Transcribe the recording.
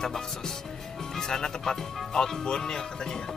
Baksos. Di sana tempat outbound ya katanya ya.